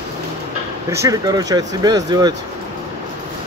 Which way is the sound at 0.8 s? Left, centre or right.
Centre.